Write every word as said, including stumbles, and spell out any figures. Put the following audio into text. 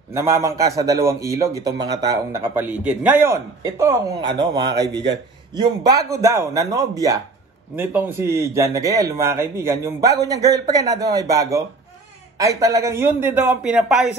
Namamangka sa dalawang ilog itong mga taong nakapaligid. Ngayon, ito ang ano mga kaibigan, yung bago daw na nobya nitong si John Riel, mga kaibigan, yung bago niyang girlfriend, na may bago, ay talagang yun din daw ang pinapayo.